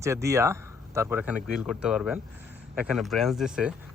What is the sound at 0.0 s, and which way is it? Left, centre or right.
Speech, centre.